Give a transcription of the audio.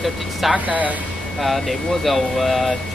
Cho chính xác để mua dầu.